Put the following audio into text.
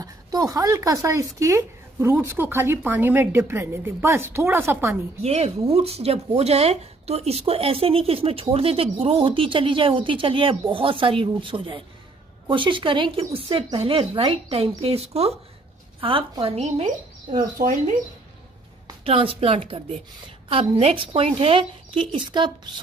तो हल्का सा इसकी रूट्स को खाली पानी में डिप रहने दे, बस थोड़ा सा पानी। ये रूट्स जब हो जाए तो इसको ऐसे नहीं कि इसमें छोड़ देते ग्रो होती चली जाए होती चली जाए, बहुत सारी रूट्स हो जाए। कोशिश करें कि उससे पहले राइट टाइम पे इसको आप पानी में, सॉइल में ट्रांसप्लांट कर दें। अब नेक्स्ट पॉइंट है कि इसका।